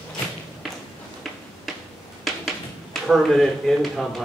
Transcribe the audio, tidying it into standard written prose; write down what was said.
Permanent income.